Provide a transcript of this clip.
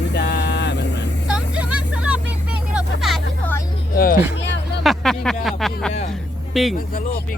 จ้ามัน สมชื่อมังสโลปิงปิงนี่เราภาษาที่ขออีก เออ ปิ้งแล้วปิ้งแล้ว ปิ้ง มันสโลปิ้ง.